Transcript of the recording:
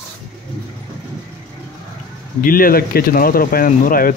ಗಿಲ್ಲಿ ಎಲ್ಲ ಕೆಜಿ 40 ರೂಪಾಯಿಂದ 150.